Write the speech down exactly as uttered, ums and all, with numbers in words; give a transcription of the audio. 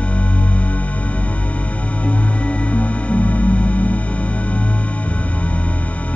(no speech)